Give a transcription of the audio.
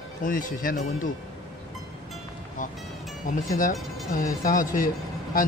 工艺曲线的温度。好，我们现在3号区域按。